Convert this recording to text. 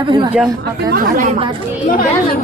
Ujang.